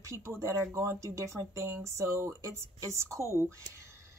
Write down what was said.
People that are going through different things. So it's cool.